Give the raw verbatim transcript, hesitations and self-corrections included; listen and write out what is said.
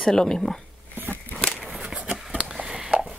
Lo mismo.